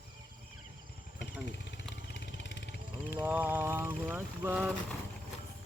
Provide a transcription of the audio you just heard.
Allahu Akbar.